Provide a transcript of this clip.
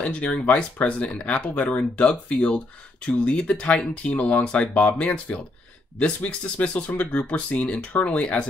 Engineering Vice President and Apple veteran Doug Field to lead the Titan team alongside Bob Mansfield. This week's dismissals from the group were seen internally as